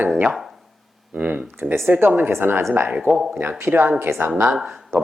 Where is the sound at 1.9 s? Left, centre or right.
Right.